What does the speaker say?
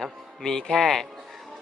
มีแค่